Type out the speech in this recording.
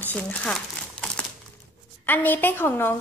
ชิ้นค่ะ อันนี้เป็นของน้อง